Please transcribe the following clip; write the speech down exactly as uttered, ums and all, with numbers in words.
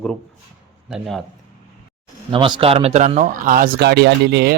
Group. धन्यवाद. नमस्कार मित्रांनो, आज गाडी आलेली आहे.